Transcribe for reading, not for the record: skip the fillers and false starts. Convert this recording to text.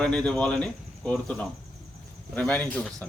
అనేది ఇవ్వాలని కోరుతున్నాం. రిమైనింగ్ చూపిస్తాను.